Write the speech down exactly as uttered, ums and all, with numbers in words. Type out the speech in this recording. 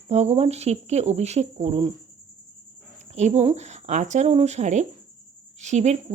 ভগবান শিবকে অভিষেক করুন এবং আচার অনুসারে শিবের।